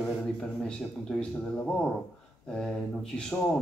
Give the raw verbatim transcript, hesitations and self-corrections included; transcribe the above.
Avere dei permessi dal punto di vista del lavoro, eh, non ci sono.